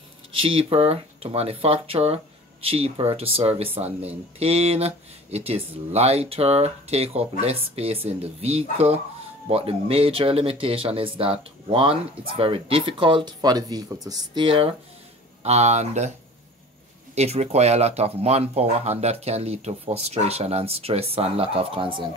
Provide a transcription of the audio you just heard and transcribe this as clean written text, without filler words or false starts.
Cheaper to manufacture, cheaper to service and maintain. It is lighter, take up less space in the vehicle. But the major limitation is that, one, it's very difficult for the vehicle to steer, and it requires a lot of manpower, and that can lead to frustration and stress and lack of concentration.